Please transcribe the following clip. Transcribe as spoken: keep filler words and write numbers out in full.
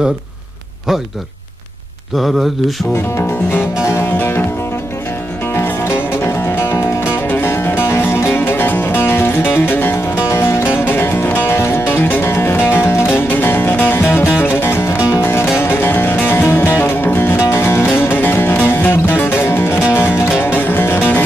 Haydar, dara düş.